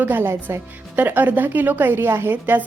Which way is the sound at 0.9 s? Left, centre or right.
Right.